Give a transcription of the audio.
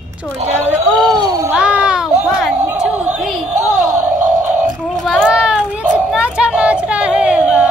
चल जाओ। ओ वाह, 1 2 3 4। ओ वाह, ये कितना अच्छा नाच रहा है।